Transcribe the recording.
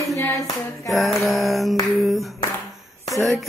Sekarang juga.